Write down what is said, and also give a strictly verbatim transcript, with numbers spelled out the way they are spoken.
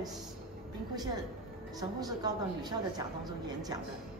兵库县神户市高等女校的讲堂中演讲的。